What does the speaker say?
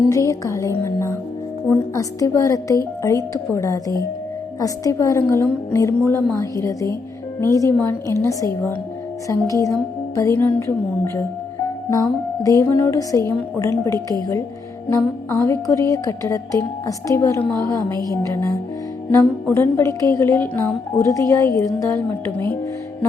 இன்றைய காலை மன்னா. உன் அஸ்திபாரத்தை அழித்து போடாதே. அஸ்திபாரங்களும் நிர்மூலமாகிறதே, நீதிமான் என்ன செய்வான்? சங்கீதம் 11:3. நாம் தேவனோடு செய்யும் உடன்படிக்கைகள் நம் ஆவிக்குரிய கட்டடத்தின் அஸ்திபாரமாக அமைகின்றன. நம் உடன்படிக்கைகளில் நாம் உறுதியாய் இருந்தால் மட்டுமே.